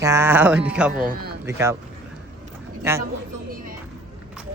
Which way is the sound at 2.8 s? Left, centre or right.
Centre.